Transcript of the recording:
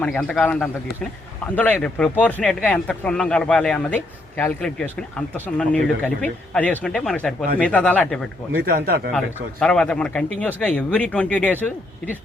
మనకి ఎంత కావాలంటే అంత తీసుకుని అందులో ప్రొపోర్షనేట్గా ఎంత సున్నం కలపాలి అన్నది క్యాలిక్యులేట్ చేసుకుని అంత సున్నం నీళ్లు కలిపి అది వేసుకుంటే మనకు సరిపోతుంది. మిగతా అలా అట్టే పెట్టుకోవచ్చు. మిగతా అంతా అట్లా పెట్టుకోవచ్చు. తర్వాత మన కంటిన్యూస్గా ఎవ్రీ 20 డేస్ ఇది.